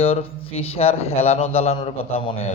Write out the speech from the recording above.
Fisher হেলানো দালানোর কথা মনে।